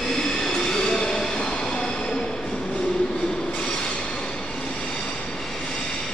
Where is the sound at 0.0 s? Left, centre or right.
Centre.